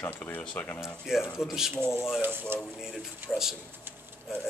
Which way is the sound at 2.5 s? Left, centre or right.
Right.